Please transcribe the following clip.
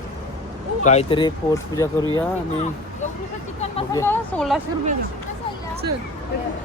काहीतरी पोट पूजा करूया आणि चिकन मसाला 1600 रुपये. चल.